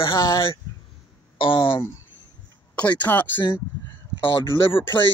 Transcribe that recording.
High, Klay Thompson, delivered play.